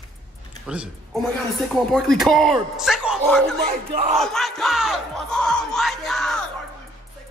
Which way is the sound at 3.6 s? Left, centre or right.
Right.